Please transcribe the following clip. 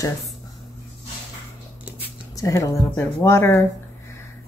So I had a little bit of water.